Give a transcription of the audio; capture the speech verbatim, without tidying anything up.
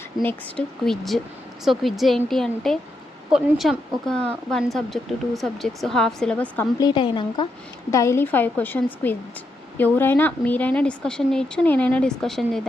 Next quiz. So quiz ఏంటి అంటే కొంచెం ఒక one subject, two subjects half syllabus complete అయినాక daily five questions quiz. ఎవరైనా మీరైనా డిస్కషన్ చేయొచ్చు, నేనైనా డిస్కషన్ చేద్దాం.